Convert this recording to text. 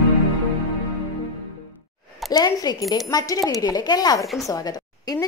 Learn ഫ്രീക്കിന്റെ മറ്റൊരു വീഡിയോയിലേക്ക് എല്ലാവർക്കും സ്വാഗതം. ഇന്ന്